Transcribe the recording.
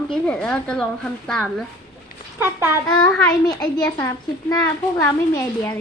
กินเสร็จแล้วเราจะลองทำตามนะ ถ้าตาม เออใครมีไอเดียสำหรับคลิปหน้า พวกเราไม่มีไอเดียเลย